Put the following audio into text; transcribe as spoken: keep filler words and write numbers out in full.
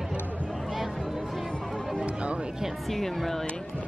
Oh, you can't see him really.